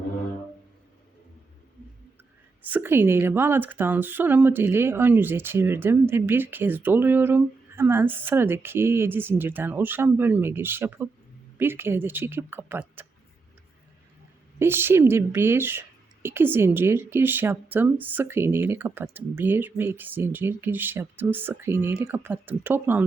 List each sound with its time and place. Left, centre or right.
2.6 s speech: centre
14.6 s speech: centre